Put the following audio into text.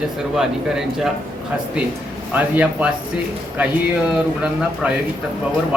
सर्व अधिकाऱ्यांच्या हस्ते आज या पासचे काही रुग्णांना प्रायोगिक तत्वावर.